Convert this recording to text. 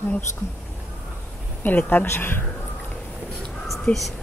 На русском. Или так же. Здесь.